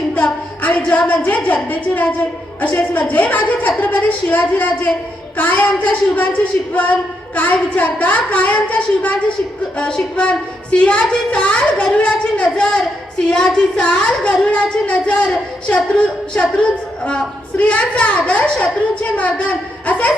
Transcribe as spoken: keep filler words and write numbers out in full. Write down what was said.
चिंतक आणि ज म्हणजे जनतेचे राजे. असेच म्हणजे माझे छत्रपती शिवाजी राजे. काय आमच्या शिवबांची शिकवण, काय विचारता, काय आमच्या शिवबांची शिक अ, शिकवण. सिंहाची चाल गरुडाची नजर, सिंहाची चाल गरुडाची नजर, शत्रू शत्रू अ, स्त्रियांचा आदर, शत्रूंचे मर्दन, असेच.